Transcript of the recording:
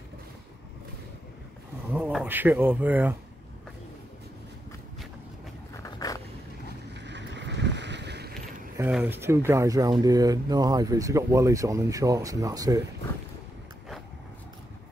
A lot of shit over here. Yeah, there's two guys round here, no high vis, they've got wellies on and shorts and that's it.